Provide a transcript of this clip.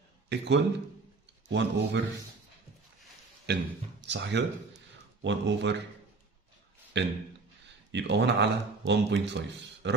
Equal 1 over n، صح كده؟ 1 over n يبقى 1 على 1.5.